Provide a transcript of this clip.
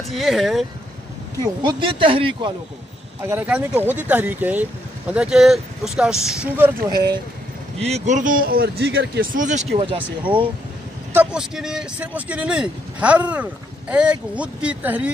ये है कि गुद्दी तहरीक वालों को, अगर एक आदमी को गुद्दी तहरीक है, मतलब कि उसका शुगर जो है ये गुर्दों और जिगर के सोजिश की वजह से हो, तब उसके लिए, सिर्फ उसके लिए नहीं, हर एक गुद्दी तहरीक।